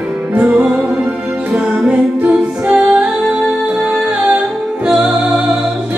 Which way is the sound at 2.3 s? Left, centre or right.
Right.